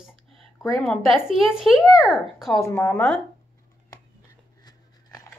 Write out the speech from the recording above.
Grandma Bessie is here, calls Mama.